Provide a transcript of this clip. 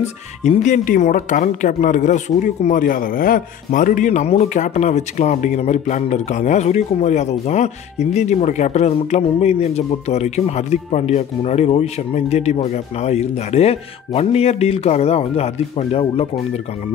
Indian டீமோட current கேப்டனாக இருக்கிற சூரியகுமார் யாதவை மறுபடியும் நம்மளும் கேப்டனாக வச்சுக்கலாம் அப்படிங்கிற மாதிரி பிளானில் இருக்காங்க. சூரியகுமார் யாதவ் தான் இந்தியன் டீமோட கேப்டன். அது மட்டும் இல்லாமல் மும்பை இந்தியன்ஸை பொறுத்த வரைக்கும் ஹர்திக் பாண்டியாவுக்கு முன்னாடி ரோஹித் சர்மா இந்தியன் டீமோட கேப்டனாக தான் இருந்தார். 1 இயர் டீலுக்காக தான் வந்து ஹர்திக் பாண்டியா உள்ளே கொண்டு வந்திருக்காங்க.